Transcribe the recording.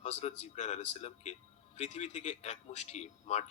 হজরত জিব্রাইল আলাইহিসসালামকে পৃথিবী থেকে এক মুষ্টি মাটি।